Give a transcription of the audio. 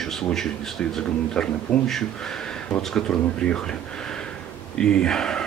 Сейчас в очереди стоит за гуманитарной помощью, вот с которой мы приехали. И